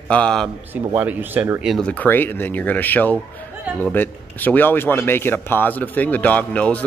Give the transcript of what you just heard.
Seemah, why don't you send her into the crate, and then you're going to show a little bit. So we always want to make it a positive thing. The dog knows the